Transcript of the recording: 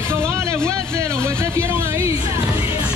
Eso vale, jueces, los jueces vieron ahí.